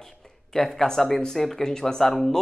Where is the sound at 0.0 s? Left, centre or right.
Centre.